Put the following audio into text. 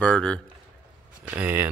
Inverter, and